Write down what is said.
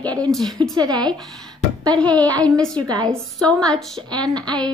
Get into today. But hey, I miss you guys so much, and I